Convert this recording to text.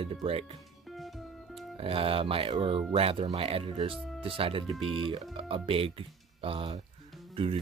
To break. My editors decided to be a big doo.